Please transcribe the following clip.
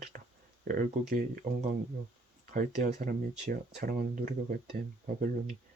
열국의 영광이요 갈대아 사람이 자랑하는 노래가 된 바벨론이.